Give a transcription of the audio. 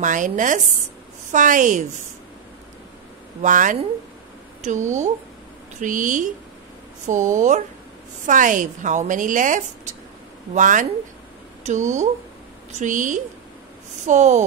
Minus 5. 1, 2, 3, 4, 5. How many left? 1, 2, 3, 4.